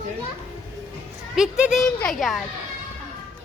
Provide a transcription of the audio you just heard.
Bitti deyince gel.